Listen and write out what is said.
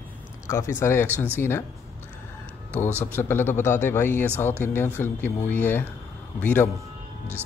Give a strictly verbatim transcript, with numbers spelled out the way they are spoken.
काफ़ी सारे action scene है। तो सबसे पहले तो बता दें भाई, ये south Indian film की मूवी है वीरम, जिस।